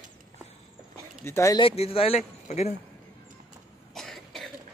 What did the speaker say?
Dito tayo, Lek. Dito tayo, Lek. Pag ganun.